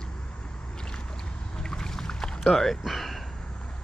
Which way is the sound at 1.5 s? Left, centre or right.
Left.